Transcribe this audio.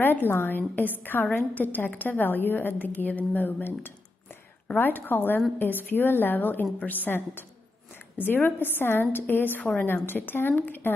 Red line is current detector value at the given moment. Right column is fuel level in percent. 0% is for an empty tank.